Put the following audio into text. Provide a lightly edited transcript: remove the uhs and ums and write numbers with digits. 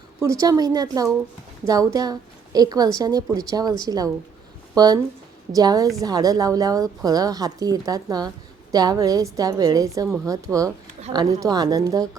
पुढच्या महिन्यात लावू, जाऊ द्या एक वर्षाने पुढच्या वर्षी लावू. पण ज्यावेळेस झाडं लावल्यावर फळं हाती येतात ना, त्यावेळेस त्या वेळेचं महत्त्व आणि तो आनंद.